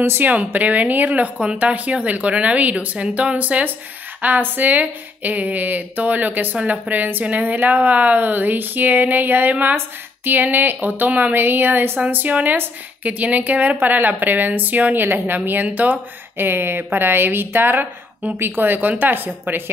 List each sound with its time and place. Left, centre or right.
0.0 s a woman's voice: right
0.3 s a woman's voice: right